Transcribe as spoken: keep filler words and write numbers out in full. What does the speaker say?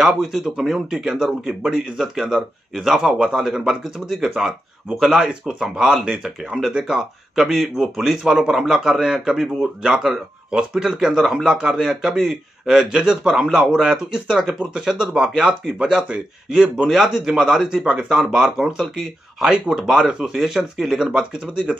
हुई थी तो कम्युनिटी के अंदर उनकी बड़ी इज्जत के अंदर इजाफा हुआ था, लेकिन बदकिस्मती के साथ वकला इसको संभाल नहीं सके। हमने देखा कभी वो पुलिस वालों पर हमला कर रहे हैं, कभी वो जाकर हॉस्पिटल के अंदर हमला कर रहे हैं, कभी जजेस पर हमला हो रहा है। तो इस तरह के पुरतशद्दुद वाक़यात की वजह से ये बुनियादी जिम्मेदारी थी पाकिस्तान बार काउंसिल की, high court bar association की, लेकिन बदकिस्मती के।